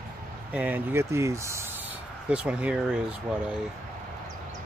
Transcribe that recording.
And you get these, this one here is what, a